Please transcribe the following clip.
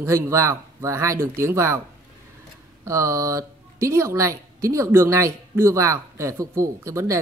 Hình vào và hai đường tiếng vào. Tín hiệu này, tín hiệu đường này đưa vào để phục vụ cái vấn đề.